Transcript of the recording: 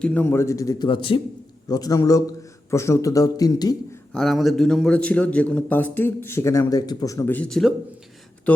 3 নম্বরে যেটি দেখতে পাচ্ছি, রচনামূলক প্রশ্ন উত্তর দাও 3টি। আর আমাদের 2 নম্বরে ছিল যে কোনো 5টি, সেখানে আমাদের একটি প্রশ্ন বেশি ছিল। তো।